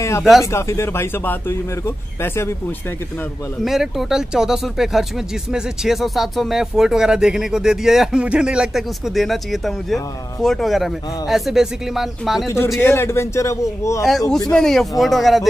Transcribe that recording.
यहाँ पे काफी देर भाई से बात हुई मेरे को, पैसे अभी पूछते हैं कितना रुपया लगा। मेरे टोटल 1400 रुपये खर्च हुए, जिसमें से 600-700 मैं फोर्ट वगैरह देखने को दे दिया। यार मुझे नहीं लगता कि उसको देना चाहिए था मुझे फोर्ट वगैरह में। ऐसे बेसिकली माने तो जो रियल एडवेंचर है वो उसमें नहीं है फोर्ट वगैरह।